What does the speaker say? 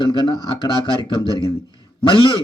కన్నా అక్కడ ఆ కార్యక్రమం జరిగింది. మళ్ళీ.